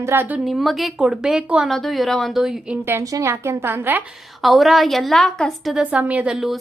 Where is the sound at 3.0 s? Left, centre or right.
Right.